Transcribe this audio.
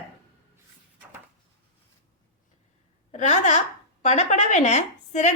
Radha படபடவென.